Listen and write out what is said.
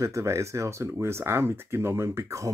Aus den USA mitgenommen bekommen.